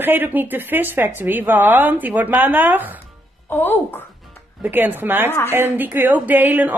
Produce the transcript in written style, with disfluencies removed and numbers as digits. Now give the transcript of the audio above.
Vergeet ook niet de Fish Factory, want die wordt maandag ook bekendgemaakt. Ja. En die kun je ook delen.